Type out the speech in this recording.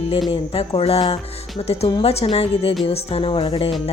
ಇಲ್ಲೇನೆ ಅಂತ. ಕೊಳ ಮತ್ತು ತುಂಬ ಚೆನ್ನಾಗಿದೆ ದೇವಸ್ಥಾನ ಒಳಗಡೆ ಎಲ್ಲ.